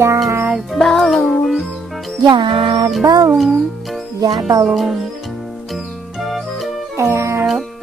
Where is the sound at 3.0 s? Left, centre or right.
Right.